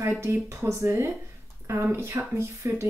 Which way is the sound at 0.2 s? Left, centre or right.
Right.